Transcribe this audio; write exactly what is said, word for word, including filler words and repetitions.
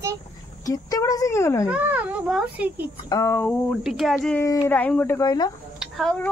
କେତେ ଗୁଡ଼ା ଶିଖିଗଲଣି? ହଁ, ମୁଁ ବହୁତ ଶିଖିଛି। ଆଉ ଟିକେ ଆଜି ରାଇମ୍ ଗୋଟେ କହିଲ। ହଉ।